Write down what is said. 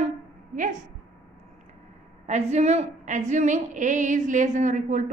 Yes, assuming a is less than or equal.